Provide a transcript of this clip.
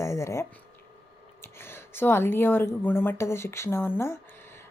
ಇದ್ದಾರೆ. ಸೊ ಅಲ್ಲಿಯವರೆಗೂ ಗುಣಮಟ್ಟದ ಶಿಕ್ಷಣವನ್ನು.